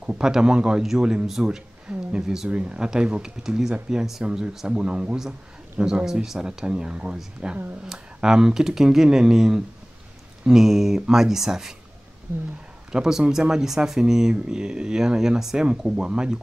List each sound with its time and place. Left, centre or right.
0.0 s speech: centre
1.9 s a sound: right
2.5 s speech: right
12.9 s speech: centre